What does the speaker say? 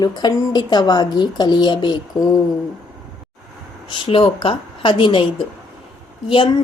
ಖಂಡಿತವಾಗಿ ಕಲಿಯಬೇಕು. ಶ್ಲೋಕ 15. ಯಂ.